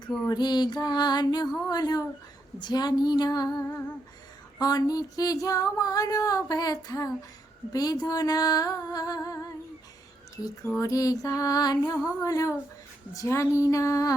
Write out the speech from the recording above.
করে গান হলো জানি না, অনেকে জমানো ব্যথা বেদনায় কি করে গান হলো জানি না।